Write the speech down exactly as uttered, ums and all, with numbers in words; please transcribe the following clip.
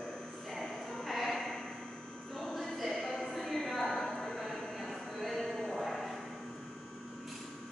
Stay. It's okay. Don't lose it. Focus on your dog. Don't worry about anything else. Good boy.